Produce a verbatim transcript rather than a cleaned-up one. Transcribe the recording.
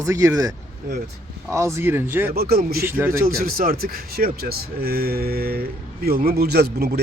Ağzı girdi. Evet. Ağzı girince E, bakalım bu şekilde dişler denk çalışırsa artık şey yapacağız. Ee, bir yolunu bulacağız bunu buraya.